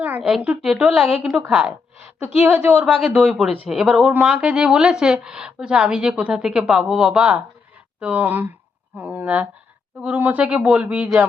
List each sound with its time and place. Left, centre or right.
0.2 s a woman's voice: centre
2.1 s a woman's voice: right